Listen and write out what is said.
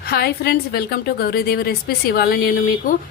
Hi friends, welcome to Gowridevi recipes. ఇవాళ నేను మీకు